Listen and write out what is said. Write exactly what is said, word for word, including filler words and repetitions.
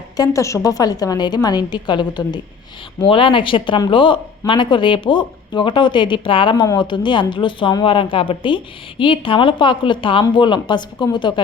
అత్యంత శుభ ఫలితం అనేది మన ఇంటికి కలుగుతుంది. మూలా నక్షత్రంలో మనకు రేపు ఒకటవ తేదీ ప్రారంభమవుతుంది. అందులో సోమవారం కాబట్టి ఈ తమలపాకులు తాంబూలం పసుపు కొమ్ముతో.